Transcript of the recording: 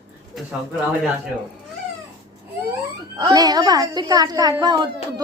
তো শঙ্কর আওয়াজ আসে। নে বাবা, তুই কাট কাট বা।